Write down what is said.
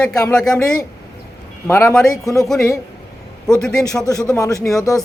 কামড়াকামড়ি, মারামারি, খুনোখুনি, প্রতিদিন শত শত মানুষ নিহত।